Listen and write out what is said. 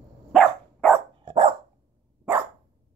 (no speech)